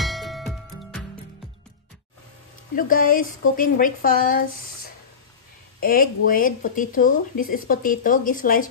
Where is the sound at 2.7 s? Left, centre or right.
Left.